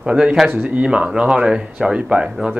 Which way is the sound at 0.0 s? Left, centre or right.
Centre.